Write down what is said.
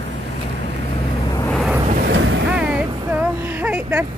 Alright, so I hike that.